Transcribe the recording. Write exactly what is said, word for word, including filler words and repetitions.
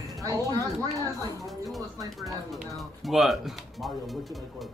I shot. Mario has like dual sniper rifle now. What? Mario, look at my corpse.